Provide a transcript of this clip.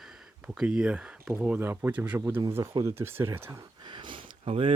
поки є погода, а потім вже будемо заходити всередину. Але